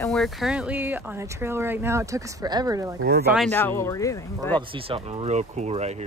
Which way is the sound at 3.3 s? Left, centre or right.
Centre.